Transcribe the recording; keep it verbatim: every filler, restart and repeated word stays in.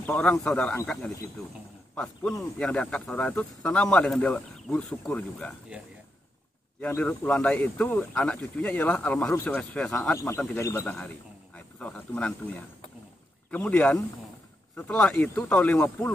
Orang saudara angkatnya di situ. Pas pun yang diangkat saudara itu senama dengan dia Guru Syukur juga. Ya, ya. Yang di Ulandai itu anak cucunya ialah almarhum Syekh Saat, mantan Kejari Batanghari. Nah, itu salah satu menantunya. Kemudian setelah itu tahun lima puluh.